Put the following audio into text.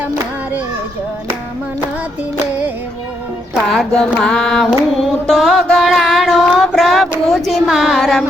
મારે જન્મ નથી લેવો. કાગમાં હું તો ગણાણો પ્રભુજી મારા.